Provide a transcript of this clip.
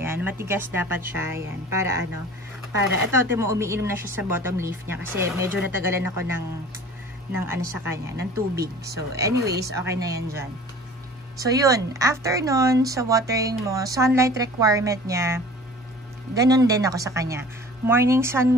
Ayan, matigas dapat siya. Ayan, para ano, para, ito, mo, umiinom na siya sa bottom leaf niya kasi medyo natagalan ako ng ano sa kanya, ng tubig. So, anyways, okay na yan dyan. So, yun. After nun, sa watering mo, sunlight requirement niya, ganun din ako sa kanya. Morning sun.